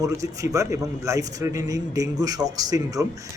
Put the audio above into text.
Haemorrhagic fever এবং life threatening dengue shock syndrome.